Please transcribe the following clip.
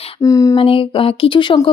মানে কিছু সংখ্যক।